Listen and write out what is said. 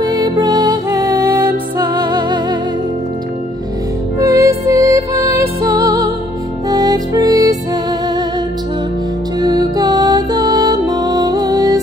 Abraham's side. Receive her song and present her to God the Most.